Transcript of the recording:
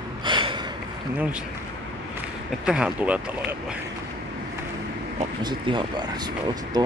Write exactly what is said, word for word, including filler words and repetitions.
Niin olis... Et tähän tulee taloja vai? Onko mä sitten ihan väärässä? Onko se?